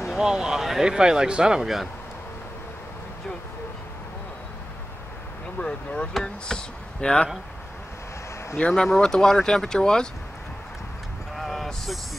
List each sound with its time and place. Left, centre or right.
0.2 s speech: centre
5.6 s speech: centre
8.5 s speech: centre
11.3 s vehicle: centre